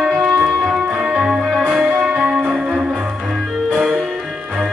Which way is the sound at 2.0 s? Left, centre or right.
Right.